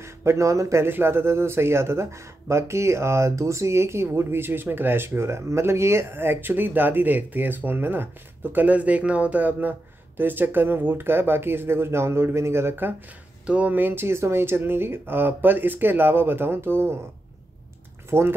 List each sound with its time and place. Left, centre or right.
0.0 s speech: right
0.8 s speech: right
13.5 s speech: centre; by 17.0 s right
18.1 s speech: right